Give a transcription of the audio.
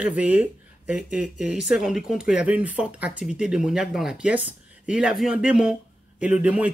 Réveillé et il s'est rendu compte qu'il y avait une forte activité démoniaque dans la pièce. Et il a vu un démon. Et le démon